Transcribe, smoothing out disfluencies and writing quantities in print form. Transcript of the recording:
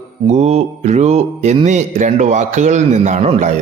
ഗു, രു എന്നീ രണ്ട് വാക്കുകളിൽ നിന്നാണ് ഉണ്ടായത്.